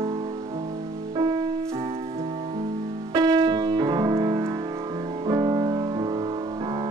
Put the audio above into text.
(no speech)